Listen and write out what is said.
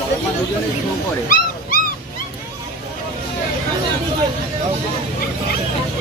দুজনেই শো করে।